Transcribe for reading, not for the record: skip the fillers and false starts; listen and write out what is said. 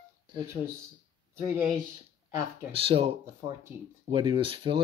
Which was 3 days after. So the 14th. When he was filling